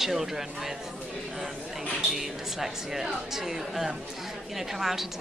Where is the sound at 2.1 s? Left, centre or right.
Centre.